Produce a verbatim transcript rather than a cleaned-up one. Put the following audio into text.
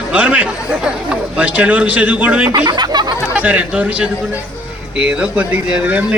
Government bus stand వరకు చదువుకోవడం ఏంటి సార్? ఎంతవరకు చదువుకున్నారు? ఏదో కొద్దిగా చదివాం.